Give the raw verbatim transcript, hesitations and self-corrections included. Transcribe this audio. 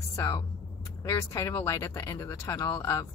So there's kind of a light at the end of the tunnel of